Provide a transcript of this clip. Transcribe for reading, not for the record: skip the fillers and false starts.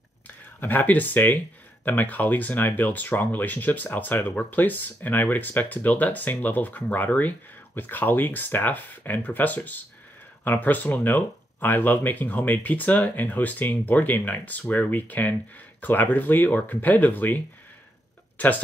I'm happy to say that my colleagues and I build strong relationships outside of the workplace, and I would expect to build that same level of camaraderie with colleagues, staff, and professors. On a personal note, I love making homemade pizza and hosting board game nights where we can collaboratively or competitively test